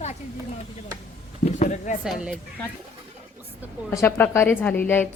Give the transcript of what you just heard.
Salad अशा प्रकारे झालेले आहेत.